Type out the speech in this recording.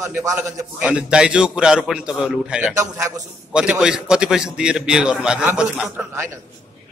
नेपालगञ्ज पुगे। अनि दाइजोको कुराहरू पनि तपाईँहरूले उठाइराख्नु एकदम उठाएको छु। कति पैसा दिएर बिहे गर्नुभएको थियो? कति होइन।